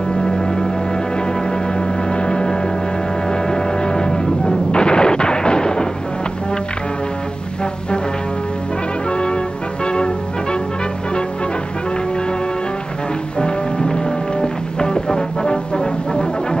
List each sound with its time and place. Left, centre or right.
0.1 s music: centre
1.8 s music: left
3.3 s artillery fire: left
9.8 s music: left
14.4 s music: left